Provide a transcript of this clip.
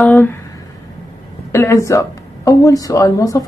العزاب، أول سؤال: مواصفات.